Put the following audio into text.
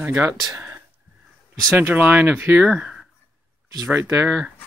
I got the center line of here, which is right there.